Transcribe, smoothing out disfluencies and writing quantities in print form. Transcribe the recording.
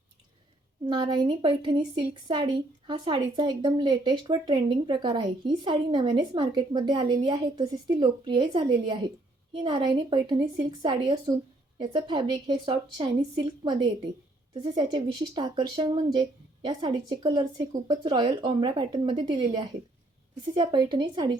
Narayani Paithani silk sari हा साडीचा एकदम लेटेस्ट व ट्रेंडिंग प्रकार आहे. ही साडी नव्यानेच मार्केटमध्ये आलेली आहे, तसेच ती लोकप्रियही झालेली आहे. ही नारायणी पैठणी सिल्क साडी असून याचं फॅब्रिक हे सॉफ्ट शायनी सिल्कमध्ये येते. तसेच याचे विशिष्ट आकर्षण म्हणजे या साडीचे कलर्स हे खूपच रॉयल ओम्ब्रा पॅटर्नमध्ये दिलेले आहेत. तसेच या पैठणी साडी.